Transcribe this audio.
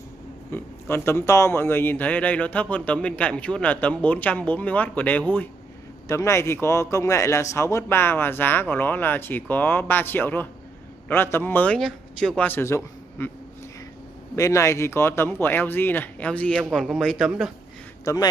Còn tấm to mọi người nhìn thấy ở đây nó thấp hơn tấm bên cạnh một chút là tấm 440W của Đề Huy. Tấm này thì có công nghệ là 6 bớt 3 và giá của nó là chỉ có 3 triệu thôi. Đó là tấm mới nhé, chưa qua sử dụng. Bên này thì có tấm của LG này, LG em còn có mấy tấm thôi. Tấm này.